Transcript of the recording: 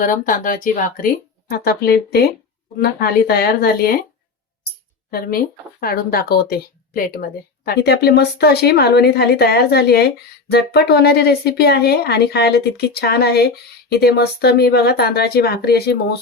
गरम तांदळाची भाकरी. आता आपली ते पूर्ण थाली तयार झाली आहे, तर मी काढून दाखवते प्लेटमध्ये. इथे आपली मस्त अशी मालवणी थाली तयार झाली आहे. झटपट होणारी रेसिपी आहे आणि खायला तितकी छान आहे. इथे मस्त मी बघा तांदळाची भाकरी अशी मऊ.